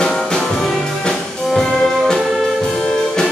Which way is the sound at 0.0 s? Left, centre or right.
Centre.